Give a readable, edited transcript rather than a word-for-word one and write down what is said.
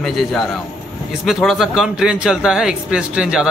मैं जा रहा हूँ। इसमें थोड़ा सा कम ट्रेन चलता है, एक्सप्रेस ट्रेन ज़्यादा।